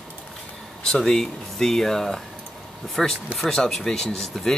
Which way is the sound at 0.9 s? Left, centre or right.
Centre.